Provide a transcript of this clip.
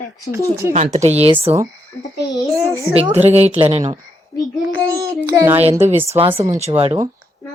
అంతట యేసు బిగ్గరగా ఇట్లనెను, నా యందు విశ్వాసముంచువాడు.